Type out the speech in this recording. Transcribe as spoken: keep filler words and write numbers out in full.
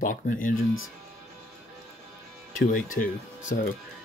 Bachmann Engines two eight two. So.